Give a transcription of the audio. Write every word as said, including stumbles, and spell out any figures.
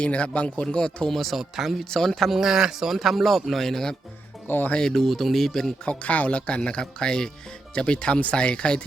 นะครับ บางคนก็โทรมาสอบถามสอนทำงาสอนทำรอบหน่อยนะครับ ก็ให้ดูตรงนี้เป็นคร่าวๆแล้วกันนะครับ ใครจะไปทำใส่ใคร